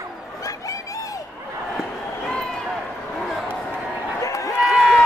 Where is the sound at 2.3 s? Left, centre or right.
Centre.